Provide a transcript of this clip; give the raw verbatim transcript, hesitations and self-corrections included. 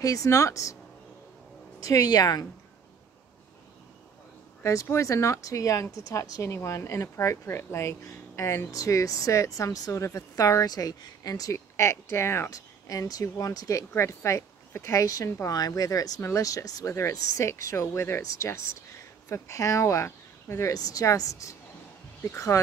He's not too young. Those boys are not too young to touch anyone inappropriately and to assert some sort of authority and to act out and to want to get gratification by, whether it's malicious, whether it's sexual, whether it's just for power, whether it's just because.